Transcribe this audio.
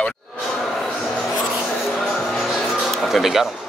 I think they got him.